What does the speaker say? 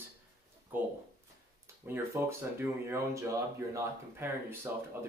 Goal. When you're focused on doing your own job, you're not comparing yourself to other